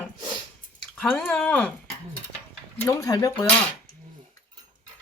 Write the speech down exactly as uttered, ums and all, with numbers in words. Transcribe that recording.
가위는 너무 잘 뱄고요.